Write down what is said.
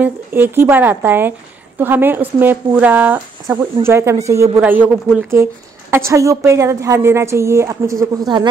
एक ही बार आता है, तो हमें उसमें पूरा सब कुछ इंजॉय करना चाहिए, बुराइयों को भूल के अच्छाइयों पे ज़्यादा ध्यान देना चाहिए, अपनी चीज़ों को सुधारना।